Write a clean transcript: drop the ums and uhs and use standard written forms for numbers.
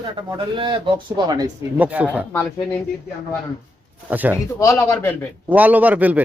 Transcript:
একটা মডেলে box sofa বানাইছি। Box sofa। Malaysian MDF দিয়ে আমরা বানানো। আচ্ছা। কিন্তু all over velvet. All over velvet.